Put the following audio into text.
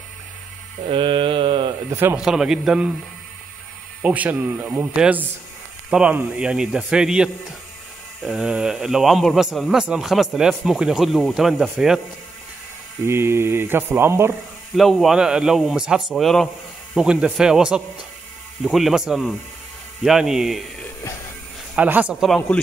دفايه محترمه جدا، option ممتاز. طبعا يعني الدفايه ديت لو عنبر مثلا 5000 ممكن ياخد له 8 دفايات يكفوا العنبر. لو مساحات صغيرة ممكن دفايه وسط لكل مثلا، يعني على حسب طبعا كل.